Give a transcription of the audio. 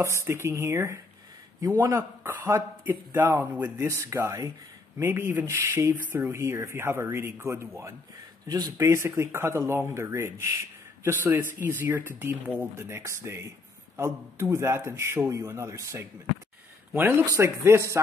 Sticking here, you want to cut it down with this guy, maybe even shave through here if you have a really good one. So just basically cut along the ridge, just so it's easier to demold the next day. I'll do that and show you another segment. When it looks like this, it's